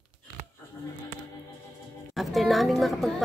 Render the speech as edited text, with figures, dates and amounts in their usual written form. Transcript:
After naming makapagpa